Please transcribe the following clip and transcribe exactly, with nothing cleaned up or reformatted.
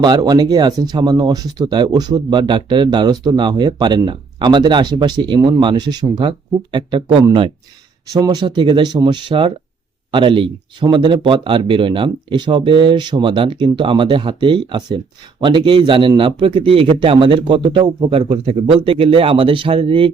আবার অনেকেই আছেন সামান্য অসুস্থতায় ওষুধ বা ডাক্তারের দ্বারস্থ না হয়ে পারেন না। আমাদের আশেপাশে এমন মানুষের সংখ্যা খুব একটা কম নয়। সমস্যা থেকে যায় সমস্যার আড়ালেই, সমাধানের পথ আর বেরোয় না। এসবের সমাধান কিন্তু আমাদের হাতেই আছে। অনেকেই জানেন না প্রকৃতি এক্ষেত্রে আমাদের কতটা উপকার করে থাকে। বলতে গেলে আমাদের শারীরিক।